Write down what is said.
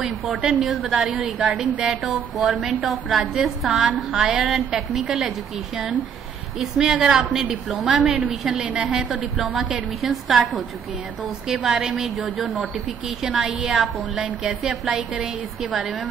Important news बता रही हूँ regarding that of Government of Rajasthan Higher and Technical Education। इसमें अगर आपने डिप्लोमा में एडमिशन लेना है तो डिप्लोमा के एडमिशन स्टार्ट हो चुके हैं। तो उसके बारे में जो जो नोटिफिकेशन आई है, आप ऑनलाइन कैसे अप्लाई करें, इसके बारे में।